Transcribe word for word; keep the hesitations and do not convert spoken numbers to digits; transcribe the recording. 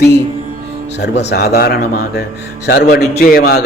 சர்வசாதாரணமாக, சர்வ நிச்சயமாக.